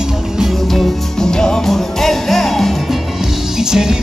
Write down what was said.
Bu yağmur eller içeri.